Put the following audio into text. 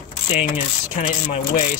Thing is kind of in my way.